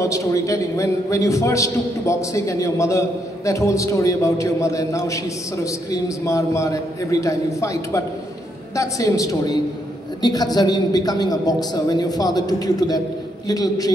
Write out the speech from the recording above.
About storytelling, when you first took to boxing and your mother, that whole story about your mother, and now she sort of screams mar mar every time you fight, but that same story, Nikhat Zareen becoming a boxer, when your father took you to that little